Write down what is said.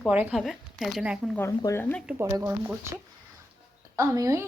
পরে খাবে, তাই জন্য এখন গরম করলাম না, একটু পরে গরম করছি। আমি ওই।